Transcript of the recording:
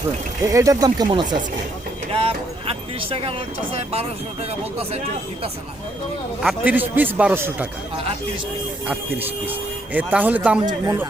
এটার দাম কেমন আছে আজকে? এটা 38 টাকা বলতেছে, 1200 টাকা বলতেছে, একটু দিতেছে না। 38 পিস 1200 টাকা। 38 পিস। 38 পিস। তাহলে দাম।